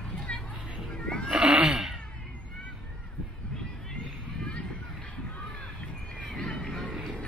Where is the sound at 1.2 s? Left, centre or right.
Centre.